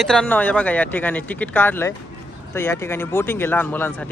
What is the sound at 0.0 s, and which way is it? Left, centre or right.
Speech, centre.